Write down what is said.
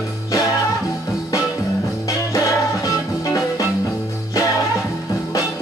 Yeah. Yeah. Yeah.